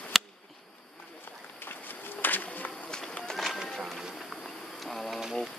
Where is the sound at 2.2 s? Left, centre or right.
Left.